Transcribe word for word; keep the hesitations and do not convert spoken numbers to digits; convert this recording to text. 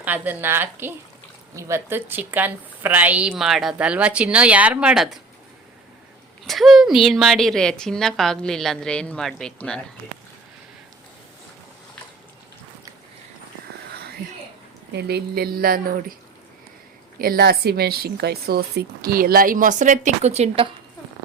ಅದನ್ನು ಹಾಕಿ ಇವತ್ತು chicken fry ಮಾಡೋದಲ್ವಾ ಚಿನ್ನ? ಯಾರು ಮಾಡೋದು? ನೀನು ಮಾಡಿರೆ ತಿನ್ನೋಕ್ಕಾಗಲಿಲ್ಲ ಅಂದರೆ ಏನು ಮಾಡ್ಬೇಕು ನಾನು? ಇಲ್ಲಿ ಇಲ್ಲೆಲ್ಲ ನೋಡಿ, ಎಲ್ಲ ಹಸಿಮೆಣ್ಸಿನ್ಕಾಯಿ ಸೋಸಿಕ್ಕಿ ಎಲ್ಲ. ಈ ಮೊಸರೆತ್ತಿಕ್ಕು ಚಿಂಟು.